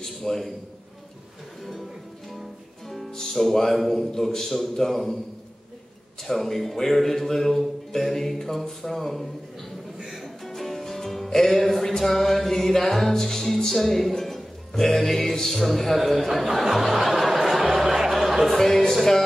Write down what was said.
Explain. So I won't look so dumb. Tell me, where did little Benny come from? Every time he'd ask, she'd say, Benny's from heaven. Her face got